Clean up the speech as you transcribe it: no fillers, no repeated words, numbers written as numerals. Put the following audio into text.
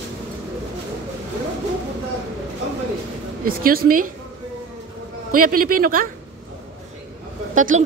Excuse me? Kuya, Pilipino ka? Tatlong